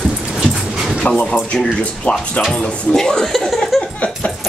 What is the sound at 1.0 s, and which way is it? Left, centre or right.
Speech, left.